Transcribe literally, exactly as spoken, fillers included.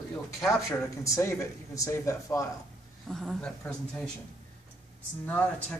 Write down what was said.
You'll capture it, it can save it. You can save that file, Uh-huh. that presentation. It's not a tech.